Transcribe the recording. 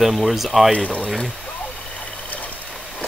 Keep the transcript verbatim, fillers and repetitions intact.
Them was idling.